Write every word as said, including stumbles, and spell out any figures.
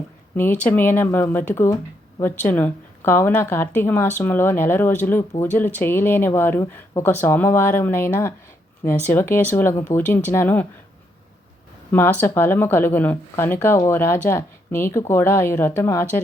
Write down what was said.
నీచమైన బతుకు వచ్చును. కావున కార్తీక మాసములో నెల రోజులు పూజలు చేయలేని వారు ఒక సోమవారమునైనా శివకేశవులకు పూజించినను మాస ఫలము కలుగును. కనుక ఓ రాజా, నీకు కూడా ఈ వ్రతం ఆచరి.